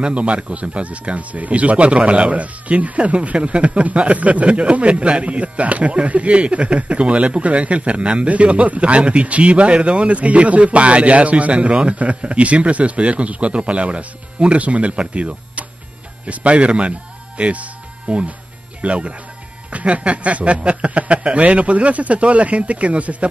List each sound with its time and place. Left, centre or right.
0.0 s speech: right
17.4 s music: right
18.8 s speech: right